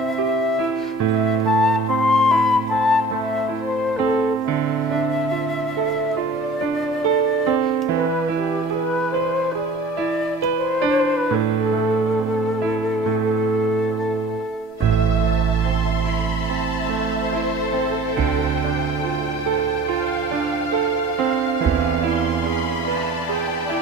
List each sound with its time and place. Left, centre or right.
1.5 s flute: right
2.1 s flute: centre